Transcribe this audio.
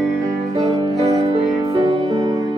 The path before.